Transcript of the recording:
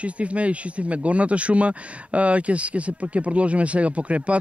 Исчистивме горната шума, ќе продолжиме сега покрај пат.